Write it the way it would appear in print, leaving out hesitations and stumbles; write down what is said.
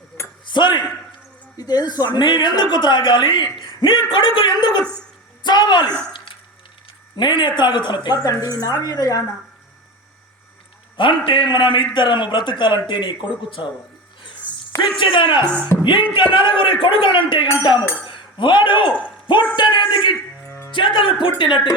సరే. ఇదేం స్వామి? నీవెందుకు త్రాగాలి? నీ కొడుకు ఎందుకు చావాలి? నేనే త్రాగుతాను. వద్దండి, నా మీద యాన. అంటే మనం ఇద్దరము బ్రతకాలంటే నీ కొడుకు చావాలి. పిచ్చిదానా, ఇంకా నలుగురి కొడుకులంటే అంటాము. వాడు పుట్టనేదికి చేతలు పుట్టినట్టు.